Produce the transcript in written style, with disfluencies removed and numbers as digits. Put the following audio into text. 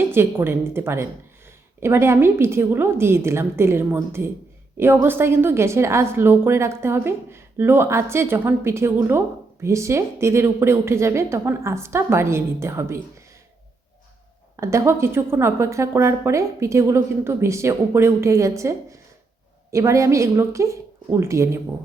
Check করে নিতে পারেন। এবারে আমি পিঠেগুলো দিয়ে দিলাম তেলের মধ্যে। এই অবস্থায় কিন্তু গ্যাসের আঁচ লো করে রাখতে হবে। লো আঁচে যখন পিঠেগুলো ভেসে তেলের উপরে উঠে যাবে তখন আঁচটা বাড়িয়ে নিতে হবে। আর দেখো কিছুক্ষণ অপেক্ষা করার পরে পিঠেগুলো কিন্তু ভেসে উপরে উঠে গেছে। এবারে আমি এগুলোকে উল্টিয়ে নেব।